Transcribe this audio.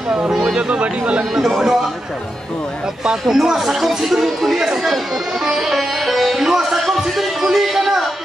ᱱᱚᱣᱟ ᱥᱟᱠᱚᱢ ᱥᱤᱸᱫᱩᱨᱤᱧ ᱠᱩᱞᱤᱭᱟ ᱥᱮ ᱠᱟᱹᱴᱤᱡ? ᱱᱚᱣᱟ ᱥᱟᱠᱚᱢ ᱥᱤᱸᱫᱩᱨᱤᱧ ᱠᱩᱞᱤ ᱠᱟᱱᱟ᱾